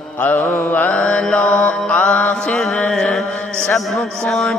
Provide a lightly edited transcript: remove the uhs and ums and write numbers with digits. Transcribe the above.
अव्वल आखिर सब कुछ।